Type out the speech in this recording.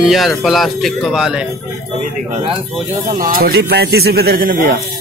यार प्लास्टिक वाले छोटी 35 रुपये दर्जन भैया।